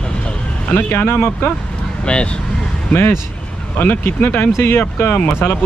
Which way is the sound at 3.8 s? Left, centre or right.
Left.